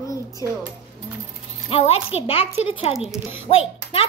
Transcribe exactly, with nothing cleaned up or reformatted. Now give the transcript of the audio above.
Blue too. Now let's get back to the tugging. Wait, not.